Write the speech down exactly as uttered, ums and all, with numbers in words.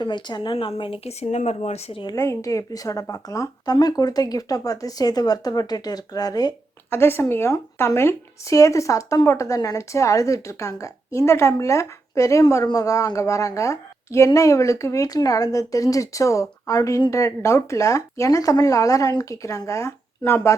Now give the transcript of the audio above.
My channel. நம்ம இன்றைக்கி சின்ன மருமகள் சீரியலில் இன்றைய எபிசோடை பார்க்கலாம். தமிழ் கொடுத்த கிஃப்டை பார்த்து சேது வருத்தப்பட்டுட்டு இருக்கிறாரு. அதே சமயம் தமிழ் சேது சத்தம் போட்டதை நினச்சி அழுதுட்டு இருக்காங்க. இந்த டைமில் பெரிய மருமக அங்கே வராங்க. என்ன இவளுக்கு வீட்டில் நடந்தது தெரிஞ்சிச்சோ அப்படின்ற டவுட்டில் என்ன தமிழ் அழறான்னு கேட்குறாங்க. நான்.